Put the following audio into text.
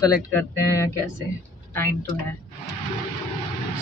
Collect करते हैं या कैसे, टाइम तो है।